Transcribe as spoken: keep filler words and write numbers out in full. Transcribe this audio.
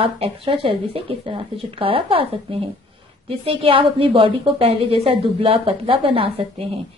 आप एक्स्ट्रा चर्बी से किस तरह से छुटकारा पा सकते हैं, जिससे कि आप अपनी बॉडी को पहले जैसा दुबला पतला बना सकते हैं।